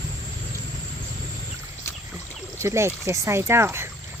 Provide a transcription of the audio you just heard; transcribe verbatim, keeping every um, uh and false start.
จุดแรกจะใส่เจ้า